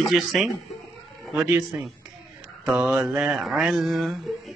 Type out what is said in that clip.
Did you sing? What do you sing? Tala'al.